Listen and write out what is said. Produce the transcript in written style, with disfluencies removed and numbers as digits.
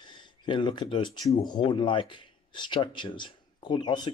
If you look at those two horn-like structures called